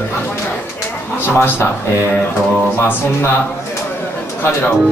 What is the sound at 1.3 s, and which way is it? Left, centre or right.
Speech, left.